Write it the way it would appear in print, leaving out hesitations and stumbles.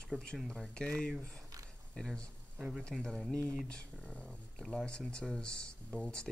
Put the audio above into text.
Description that I gave. It is everything that I need, the licenses, build.